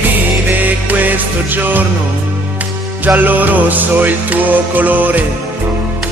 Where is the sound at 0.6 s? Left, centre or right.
Right.